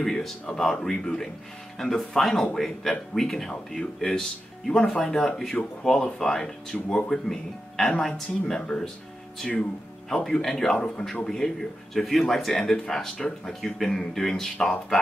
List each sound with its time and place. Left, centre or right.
0.0 s a sound: centre
0.6 s speech: centre
6.7 s speech: left
7.2 s speech: centre
10.0 s speech: centre